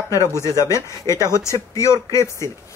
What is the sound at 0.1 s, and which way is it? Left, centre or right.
Speech, right.